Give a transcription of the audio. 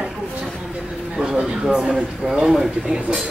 Och så behöver man inte godkänna.